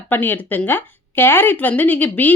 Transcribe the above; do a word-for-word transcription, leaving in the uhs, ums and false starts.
பண்ணி எடுத்துங்க. கேரட் வந்து நீங்கள் பீ.